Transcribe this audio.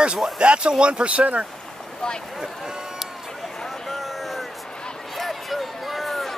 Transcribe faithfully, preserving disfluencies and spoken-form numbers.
There's one. That's a one percenter. Like.